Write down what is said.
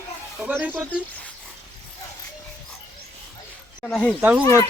ખબર નહીં પડતી. નહીં. તારું.